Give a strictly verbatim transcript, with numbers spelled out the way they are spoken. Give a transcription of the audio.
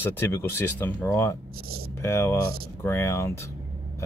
It's a typical system, right? Power, ground,